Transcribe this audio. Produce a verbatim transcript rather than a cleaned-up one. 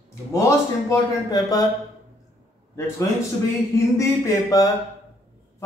The most important paper that's going to be Hindi paper.